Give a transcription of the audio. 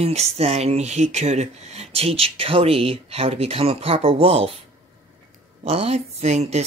Thinks then he could teach Cody how to become a proper wolf. Well, I think this